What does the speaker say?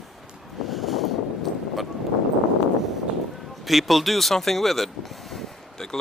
But people do something with it. Take a